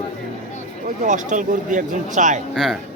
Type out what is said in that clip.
ওই যে অষ্টল গরু দিয়ে একজন চায়। হ্যাঁ।